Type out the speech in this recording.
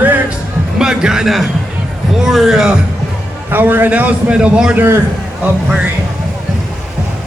Rex Magana for our announcement of order of parade.